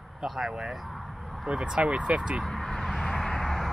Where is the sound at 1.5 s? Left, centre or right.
Right.